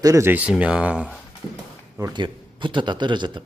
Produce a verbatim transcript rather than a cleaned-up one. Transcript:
떨어져 있으면 이렇게 붙었다 떨어졌다.